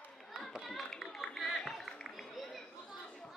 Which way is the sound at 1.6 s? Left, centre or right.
Centre.